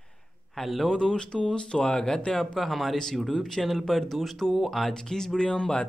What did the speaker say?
Hello दोस्तों, स्वागत है आपका हमारे इस यूट्यूब चैनल पर। दोस्तों आज की इस वीडियो में हम बात